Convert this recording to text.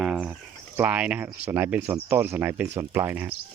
ปลายนะฮะส่วนไหนเป็นส่วนต้นส่วนไหนเป็นส่วนปลายนะฮะ